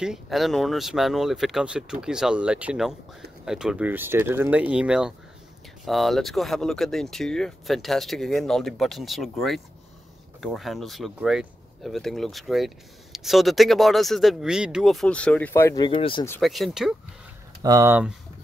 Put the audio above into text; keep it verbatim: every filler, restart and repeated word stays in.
Key and an owner's manual. If it comes with two keys, I'll let you know. It will be stated in the email. Uh, let's go have a look at the interior. Fantastic again. All the buttons look great. Door handles look great. Everything looks great. So the thing about us is that we do a full certified rigorous inspection too. Um,